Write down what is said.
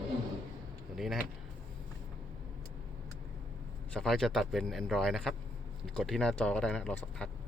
ตัวนี้นะฮะ สักพักจะตัดเป็น Android นะครับ กดที่หน้าจอก็ได้นะรอสักพัก